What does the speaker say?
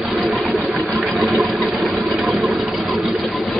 (no speech)